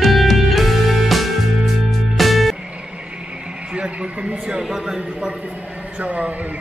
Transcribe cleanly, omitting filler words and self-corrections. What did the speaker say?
Czy jakby Komisja Badań Wypadków chciała